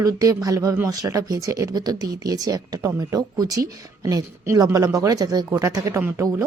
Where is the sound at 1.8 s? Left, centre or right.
Right.